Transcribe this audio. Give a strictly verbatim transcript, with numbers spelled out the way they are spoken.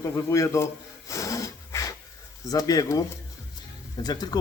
Przygotowywuję do zabiegu. Więc jak tylko